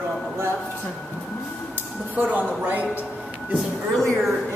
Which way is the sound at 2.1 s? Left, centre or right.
Right.